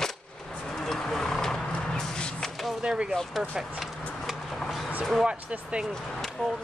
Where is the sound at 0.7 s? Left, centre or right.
Centre.